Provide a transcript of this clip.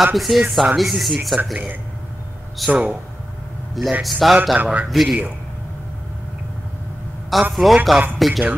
आप इसे आसानी से सीख सकते हैं। So let's start our video. A flock of pigeons.